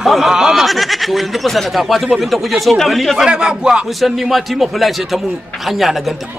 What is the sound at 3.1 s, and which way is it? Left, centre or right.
Speech, centre.